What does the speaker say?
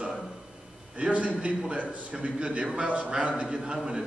So, have you ever seen people that can be good to everybody else around them to get home and